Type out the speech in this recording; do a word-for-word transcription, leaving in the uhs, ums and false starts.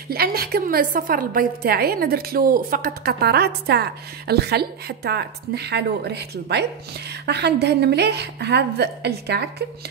الآن نحكم صفر البيض تاعي، أنا درت له فقط قطرات تاع الخل حتى تتنحى له ريحه البيض. راح ندهن مليح هذا الكعك.